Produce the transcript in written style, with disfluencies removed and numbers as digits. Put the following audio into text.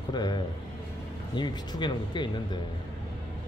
그래. 이미 비축해 놓은 게 꽤 있는데.